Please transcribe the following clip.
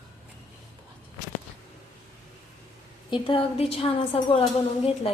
इथं अगदी छान असा गोळा बनवून घेतला.